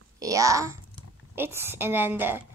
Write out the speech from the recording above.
Yeah, and then the